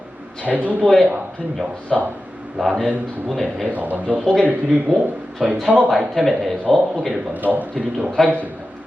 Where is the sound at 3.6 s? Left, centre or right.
Right.